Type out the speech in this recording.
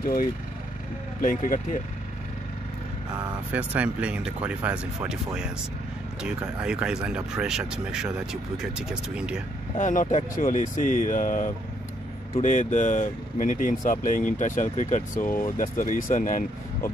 Enjoy playing cricket here. First time playing in the qualifiers in 44 years. Are you guys under pressure to make sure that you book your tickets to India? Not actually. See, today the many teams are playing international cricket, so that's the reason. And